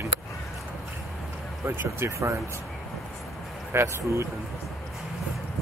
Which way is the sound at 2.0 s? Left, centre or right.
Right.